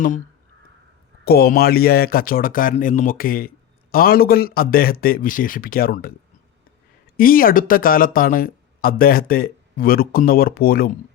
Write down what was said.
കോമാളിയായ കച്ചവടക്കാരൻ എന്നുമൊക്കെ ആളുകൾ അദ്ദേഹത്തെ വിശേഷിപ്പിക്കാറുണ്ട്. ഈ അടുത്ത കാലത്താണ് അദ്ദേഹത്തെ വെറുക്കുന്നവർ പോലും.